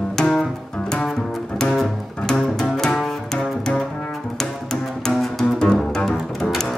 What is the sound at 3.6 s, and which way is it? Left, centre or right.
Double bass, centre.